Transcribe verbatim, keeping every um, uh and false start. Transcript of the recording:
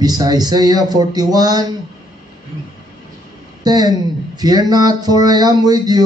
Sa Isaiah forty-one ten, "Fear not, for I am with you."